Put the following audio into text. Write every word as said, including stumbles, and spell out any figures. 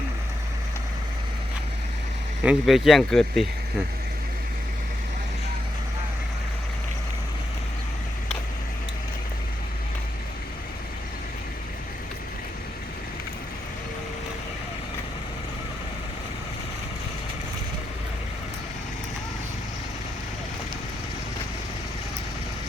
ยังสิไปแจ้งเกิดติ